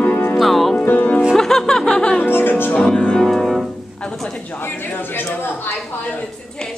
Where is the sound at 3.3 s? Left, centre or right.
Centre.